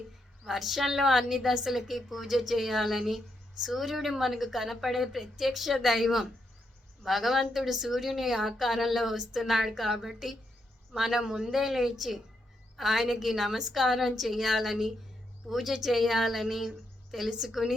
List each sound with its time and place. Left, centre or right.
0.4 s a woman's voice: centre
17.2 s a woman's voice: centre